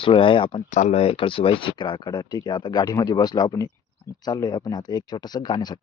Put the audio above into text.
आहे, आपण चाललो आहे कळसुबाई शिखराकडं. ठीक आहे, आता गाडीमध्ये बसलो आपण आणि चाललोय आपण आता एक छोटंसं गाण्यासाठी.